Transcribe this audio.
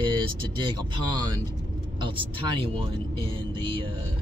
Is to dig a pond, a tiny one in the